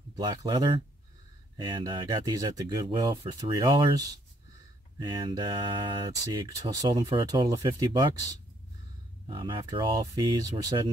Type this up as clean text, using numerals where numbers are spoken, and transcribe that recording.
Black leather. And I got these at the Goodwill for $3. And let's see, sold them for a total of 50 bucks. After all fees were said and